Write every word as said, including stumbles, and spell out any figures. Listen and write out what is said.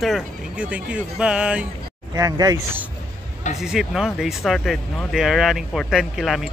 Sir, thank you, thank you. Bye. Yan guys. This is it, no? They started, no? They are running for ten kilometers.